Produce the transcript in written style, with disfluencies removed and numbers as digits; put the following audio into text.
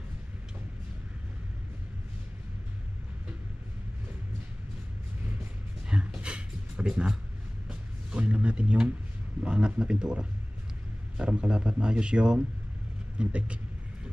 Ayan. Kabit na. Kunin lang natin yung maangat na pintura para makalapat maayos yung intake.